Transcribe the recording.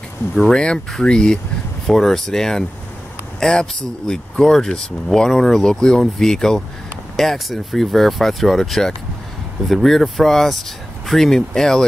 Grand Prix four-door sedan. Absolutely gorgeous, one owner, locally owned vehicle, accident free, verified through AutoCheck. With the rear defrost, premium alloy.